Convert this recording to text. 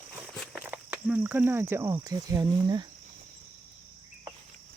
มันก็น่าจะออกแถวๆนี้นะ